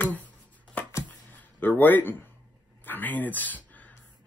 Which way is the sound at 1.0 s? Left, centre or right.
Left.